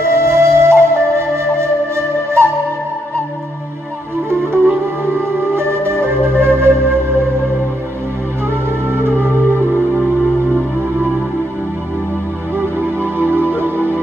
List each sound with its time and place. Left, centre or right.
0.2 s flute: right
4.3 s music: right
8.9 s music: right
12.5 s music: right